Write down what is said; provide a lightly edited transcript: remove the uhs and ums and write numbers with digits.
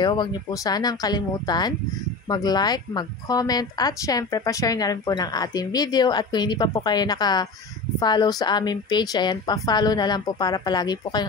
Huwag niyo po sanang kalimutan mag-like, mag-comment, at syempre pa-share na rin po ng ating video. At kung hindi pa po kayo naka-follow sa aming page, ayan, pa-follow na lang po para palagi po kayong